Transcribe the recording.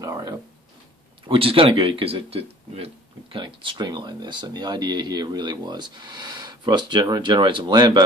Which is kind of good because it kind of streamlined this. And the idea here really was for us to generate some land.